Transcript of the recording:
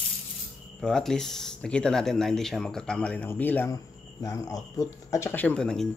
Pero at least, nakita natin na hindi siya magkakamali ng bilang ng output at saka syempre ng input.